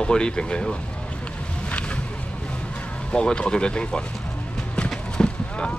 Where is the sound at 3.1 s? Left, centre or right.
Centre.